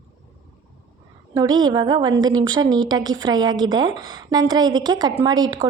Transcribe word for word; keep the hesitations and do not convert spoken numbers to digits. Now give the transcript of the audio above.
ನೋಡಿ, ಇವಾಗ ಒಂದು ನಿಮಿಷ ನೀಟಾಗಿ ಫ್ರೈ ಆಗಿದೆ. ನಂತರ ಇದಕ್ಕೆ ಕಟ್ ಮಾಡಿ ಇಟ್ಕೊಂಡು.